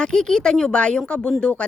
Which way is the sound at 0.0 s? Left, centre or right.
Centre.